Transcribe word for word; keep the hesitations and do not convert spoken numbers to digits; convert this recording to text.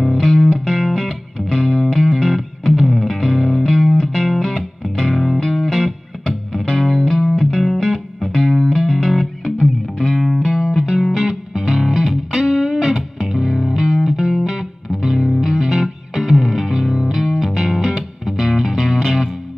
(no speech)